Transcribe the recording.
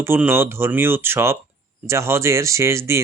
পূর্ণ ধর্মীয় উৎসব, যা হজের শেষ দিন।